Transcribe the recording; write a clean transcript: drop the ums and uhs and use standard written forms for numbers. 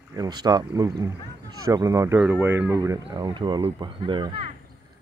It'll stop moving, shoveling our dirt away and moving it onto our looper there.